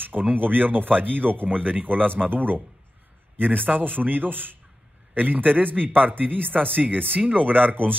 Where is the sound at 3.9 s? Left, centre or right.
Right.